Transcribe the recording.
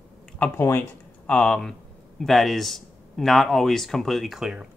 a point that is not always completely clear.